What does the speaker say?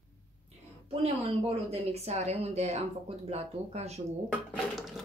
Punem în bolul de mixare unde am făcut blatul, caju.